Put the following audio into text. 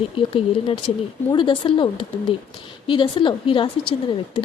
ఈ యొక్క ఏలినాటి శని 3 దశల్లో ఉంటుంది. ఈ దశలో ఈ రాశికి చెందిన వ్యక్తులు